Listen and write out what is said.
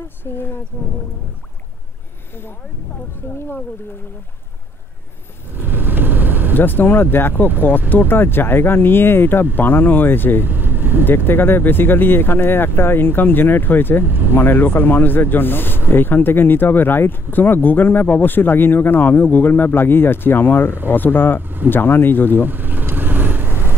শিঙি মাছ, মাগুর মাছ, সব শিঙি মাগুরই এগুলো। জাস্ট তোমরা দেখো কতটা জায়গা নিয়ে এটা বানানো হয়েছে। দেখতে গেলে বেসিক্যালি এখানে একটা ইনকাম জেনারেট হয়েছে, মানে লোকাল মানুষদের জন্য। এইখান থেকে নিতে হবে রাইট। তোমরা গুগল ম্যাপ অবশ্যই লাগিয়ে নিও, কেন আমিও গুগল ম্যাপ লাগিয়ে যাচ্ছি, আমার অতটা জানা নেই যদিও।